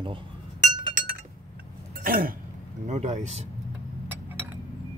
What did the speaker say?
No dice.